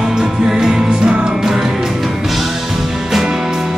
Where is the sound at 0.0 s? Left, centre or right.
Centre.